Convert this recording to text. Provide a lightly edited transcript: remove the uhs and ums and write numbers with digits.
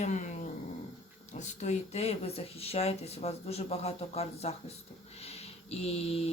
стоїте і ви захищаєтесь, у вас дуже багато карт захисту. І